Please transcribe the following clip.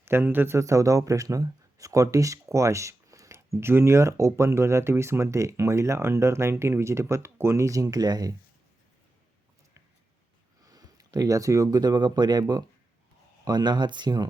त्यानंतरचा 14वा प्रश्न, Scottish squash junior open 2023मध्ये महिला अंडर 19 विजेतेपद कोणी जिंकले आहे? तर याचं योग्य उत्तर बघा पर्याय ब, अनाहत सिंह.